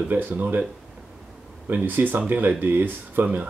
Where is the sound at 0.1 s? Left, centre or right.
Right.